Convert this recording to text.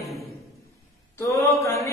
तो कहने।